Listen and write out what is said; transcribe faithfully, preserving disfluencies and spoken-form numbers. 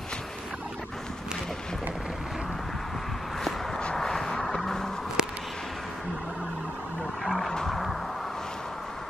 But I can't get a better start. No, you have money, you have things in the.